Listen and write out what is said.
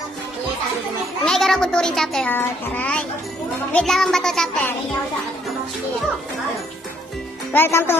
Megaro Punturin Chapter. Oh, taray. With Lawang Bato Chapter. Welcome to